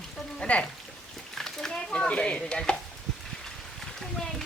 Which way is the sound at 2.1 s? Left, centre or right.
Left.